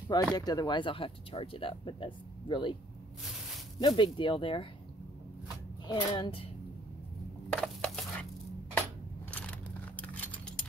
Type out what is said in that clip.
Project, otherwise I'll have to charge it up, but that's really no big deal there. And